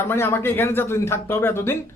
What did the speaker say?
মানে আমাকে এখানে যতদিন থাকতে হবে এতদিন।